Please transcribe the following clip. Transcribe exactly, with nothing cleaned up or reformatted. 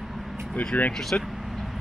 If you're interested.